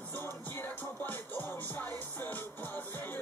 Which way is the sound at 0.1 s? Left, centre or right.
Left.